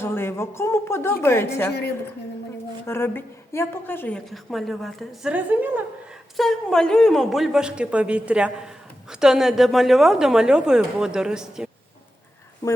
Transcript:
Кому подобається? Я даже рибок не намалювала. Робіть. Я покажу, як їх малювати. Зрозуміло? Все, малюємо бульбашки повітря. Хто не домалював, домальовує водорості. Ми